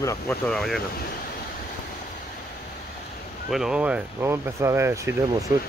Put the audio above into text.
Menos cuarto de la mañana. Bueno, vamos a ver, vamos a empezar a ver si tenemos suerte.